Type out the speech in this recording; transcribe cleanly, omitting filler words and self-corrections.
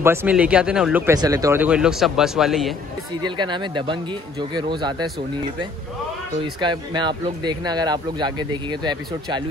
बस में लेके आते हैं ना उन लोग पैसा लेते हैं। और देखो इन लोग सब बस वाले ही है। सीरियल का नाम है दबंगी, जो कि रोज़ आता है सोनी पे। तो इसका मैं आप लोग देखना, अगर आप लोग जाके देखेंगे तो एपिसोड चालू।